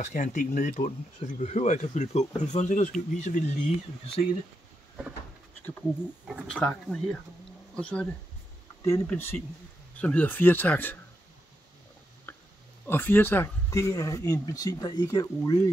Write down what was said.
Der skal en del ned i bunden, så vi behøver ikke at fylde på. Men for en sikkerheds skyld viser vi det lige, så vi kan se det. Vi skal bruge trakten her, og så er det denne benzin, som hedder firtakt. Og firtakt, det er en benzin, der ikke er olie.